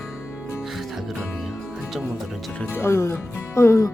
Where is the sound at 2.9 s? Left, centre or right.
Left.